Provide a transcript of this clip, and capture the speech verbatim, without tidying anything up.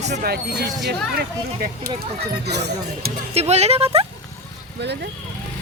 বাইকে ইতিহাস করে পুরো back to back করতে দিতে পারলাম। তুই বলে দে কথা। বলে দে।